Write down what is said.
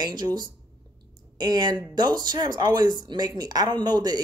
Angels. And those cherubs always make me, I don't know the